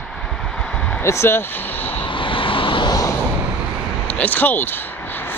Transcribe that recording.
It's cold.